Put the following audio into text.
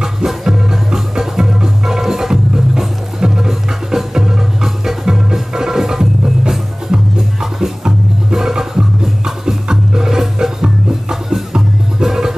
(no speech)